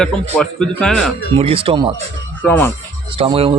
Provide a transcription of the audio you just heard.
এরকম পচকুচি খায় না, মুরগির স্টমাক। স্টমাক। স্টমাকের মধ্যে।